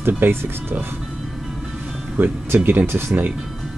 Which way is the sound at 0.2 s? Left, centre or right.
Right.